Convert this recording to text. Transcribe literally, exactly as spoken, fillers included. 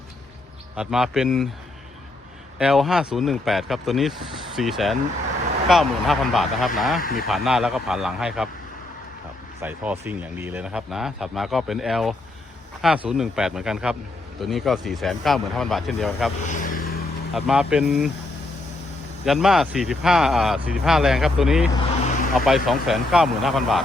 ถัดมาเป็น L ห้าศูนย์หนึ่งแปด ครับ ตัวนี้ สี่แสนเก้าหมื่นห้าพัน บาทนะครับนะ มีผ่านหน้าแล้วก็ผ่านหลังให้ครับ ครับ ใส่ท่อซิ่งอย่างดีเลยนะครับนะ ถัดมาก็เป็น L ห้าศูนย์หนึ่งแปด เหมือนกันครับ ตัวนี้ก็ สี่แสนเก้าหมื่นห้าพัน บาทเช่นเดียวกันครับ ถัดมาเป็น ยันมาสี่สิบห้าอ่าสี่สิบห้า แรงครับ ตัวนี้เอาไป สองแสนเก้าหมื่นห้าพัน บาท